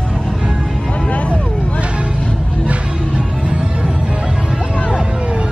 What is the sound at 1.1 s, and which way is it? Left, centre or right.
Vehicle, left.